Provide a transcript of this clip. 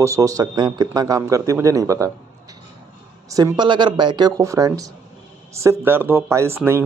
वो सोच सकते हैं कितना काम करती है, मुझे नहीं पता। सिंपल अगर बैकएक हो फ्रेंड्स, सिर्फ दर्द हो, पाइल्स नहीं।